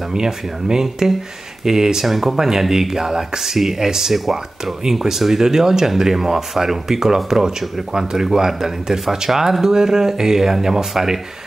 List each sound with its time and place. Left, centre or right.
0.1 s speech: right
2.0 s speech: centre
2.3 s speech: centre